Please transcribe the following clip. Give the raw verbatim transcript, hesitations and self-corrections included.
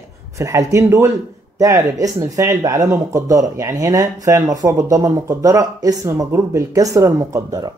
في الحالتين دول تعرب اسم الفاعل بعلامة مقدرة، يعني هنا فاعل مرفوع بالضمة المقدرة، اسم مجرور بالكسرة المقدرة.